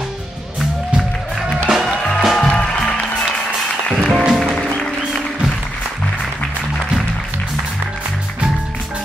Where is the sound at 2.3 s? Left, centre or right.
Left.